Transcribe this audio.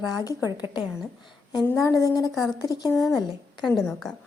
റാഗി കൊഴുക്കട്ടയാണ്. എന്താണിതിങ്ങനെ കറുത്തിരിക്കുന്നതെന്നല്ലേ, കണ്ടു നോക്കാം.